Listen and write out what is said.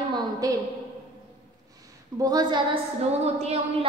Mountain. बहुत ज़्यादा snow होती है उन।